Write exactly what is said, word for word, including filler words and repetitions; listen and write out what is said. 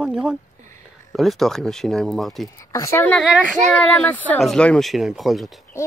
ירון, לא לפתוח עם השיניים אמרתי. עכשיו נראה לכם על המסור. אז לא עם השיניים, בכל זאת.